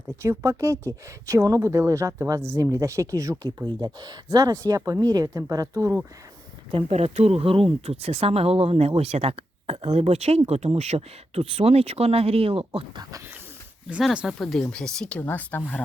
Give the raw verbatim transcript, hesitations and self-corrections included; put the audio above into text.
Чи в пакеті, чи воно буде лежати у вас в землі, та ще якісь жуки поїдять. Зараз я поміряю температуру, температуру ґрунту. Це саме головне. Ось я так глибоченько, тому що тут сонечко нагріло. От так. Зараз ми подивимося, скільки у нас там градусів.